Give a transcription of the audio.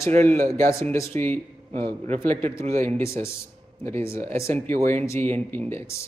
Natural gas industry reflected through the indices, that is S&P O&G E&P index.